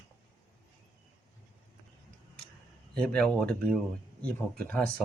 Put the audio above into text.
FLOW 26.52